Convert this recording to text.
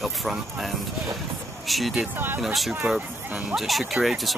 Up front, and she did, superb, and she created some.